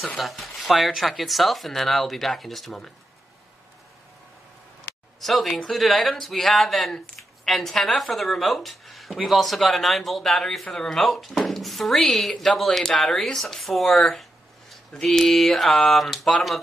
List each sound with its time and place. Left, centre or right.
0.2 s speech: centre
4.9 s a sound: left
5.2 s speech: centre